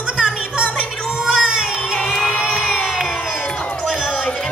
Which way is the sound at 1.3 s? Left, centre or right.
Centre.